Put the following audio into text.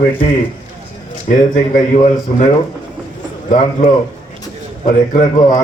పెట్టి ఏదైతే ఇంకా ఇవ్వాల్సి ఉన్నాయో దాంట్లో మరి ఎకరకు.